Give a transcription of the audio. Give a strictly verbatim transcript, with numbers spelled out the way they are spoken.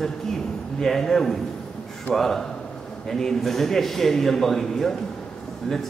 تركيب لعناوين الشعراء، يعني المجاميع الشعرية المغربية التي.